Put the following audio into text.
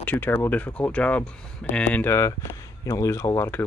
Too terrible difficult job, and you don't lose a whole lot of coolant.